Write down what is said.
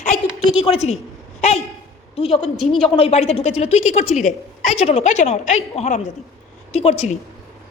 এই তুই কী করেছিলি? এই তুই যখন ঝিমি যখন ওই বাড়িতে ঢুকেছিল তুই কী করছিলি রে? এই ছোটো লোক, এই ছোটো, এই হারামজাদি, কী করছিলি?